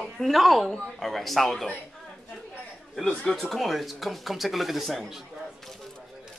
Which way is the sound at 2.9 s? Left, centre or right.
Centre.